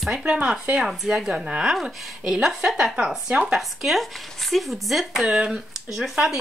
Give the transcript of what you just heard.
Simplement fait en diagonale. Et là, faites attention parce que si vous dites je veux faire des